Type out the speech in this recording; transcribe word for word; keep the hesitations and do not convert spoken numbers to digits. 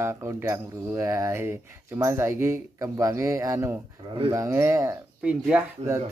Kondang, Bro. Wah, cuman saiki kembange anu, kembange pindah.